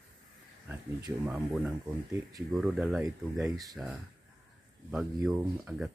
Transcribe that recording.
At medyo umaambon ng konti. Siguro dala ito guys sa bagyong Agat.